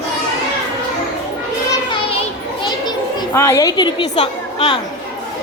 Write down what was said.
80 ருபீஸா? ஆ.